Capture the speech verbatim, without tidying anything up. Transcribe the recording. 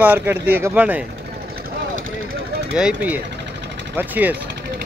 Market दी गब्बन है, यही P है, बच्ची है।